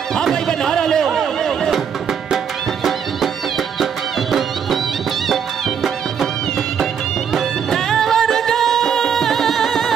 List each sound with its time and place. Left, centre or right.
0.1 s a sound: centre
2.3 s music: centre
7.3 s music: centre